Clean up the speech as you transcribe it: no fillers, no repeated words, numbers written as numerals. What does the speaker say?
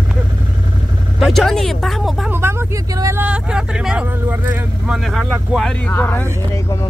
Don Johnny, vamos, vamos, vamos, que yo quiero ver los que van primero. En lugar de manejar la cuadra y correr. Mire cómo